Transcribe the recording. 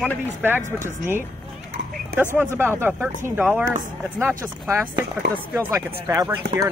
One of these bags, which is neat. This one's about $13. It's not just plastic, but this feels like it's fabric here.